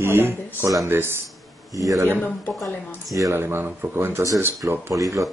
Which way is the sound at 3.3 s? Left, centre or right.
Right.